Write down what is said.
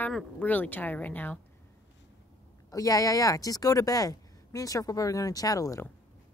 I'm really tired right now. Oh, yeah. Just go to bed. Me and Surfgirl are going to chat a little.